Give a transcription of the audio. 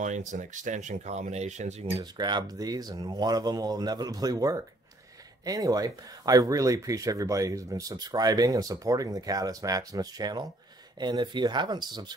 Joints and extension combinations. You can just grab these and one of them will inevitably work. Anyway, I really appreciate everybody who's been subscribing and supporting the Catus Maximus channel. And if you haven't subscribed,